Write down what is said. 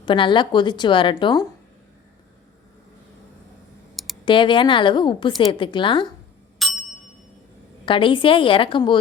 இப்போ நல்லா கொதித்து வரட்டும். தேவையான அளவு உப்பு சேர்த்துக்கலாம். கடைசியாக இறக்கும்போது.